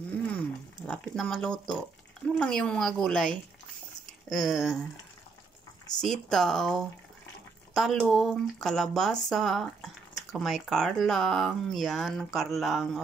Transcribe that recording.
Lapit na maluto. Ano lang yung mga gulay? Sitaw, talong, kalabasa, tsaka may karlang, yan, karlang.